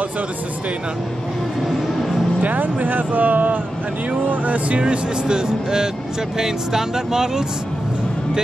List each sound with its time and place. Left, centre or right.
2.4 s speech: right
4.3 s speech: right
4.7 s speech: right; by 7.4 s centre